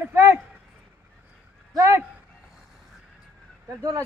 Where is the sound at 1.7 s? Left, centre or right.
Right.